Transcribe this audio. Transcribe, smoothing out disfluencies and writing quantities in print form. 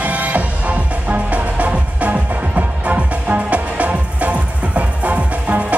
(no speech)